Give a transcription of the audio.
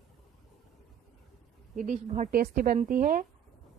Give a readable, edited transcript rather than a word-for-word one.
ये डिश बहुत टेस्टी बनती है।